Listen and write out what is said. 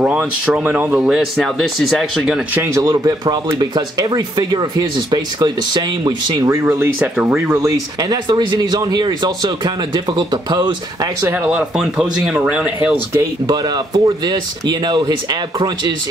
Braun Strowman on the list. Now, this is actually going to change a little bit probably because every figure of his is basically the same. We've seen re-release after re-release, and that's the reason he's on here. He's also kind of difficult to pose. I actually had a lot of fun posing him around at Hell's Gate, but for this, you know, his ab crunch is